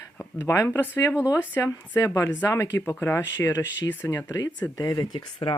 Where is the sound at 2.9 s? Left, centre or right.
Left.